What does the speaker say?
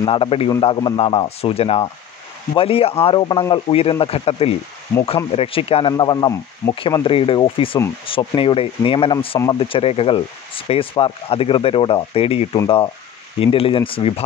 നടപടിയുണ്ടാകുമെന്നാണ് സൂചന. വലിയ ആരോപണങ്ങൾ ഉയരുന്ന ഘട്ടത്തിൽ മുഖം രക്ഷിക്കാനെന്നവണ്ണം മുഖ്യമന്ത്രിയുടെ ഓഫീസും സ്വപ്നയുടെ നിയമനം സംബന്ധിച്ച രേഖകൾ സ്പേസ് പാർക്ക് അധികൃതരോട് തേടിയിട്ടുണ്ട്. ഇന്റലിജൻസ് വിഭാഗം.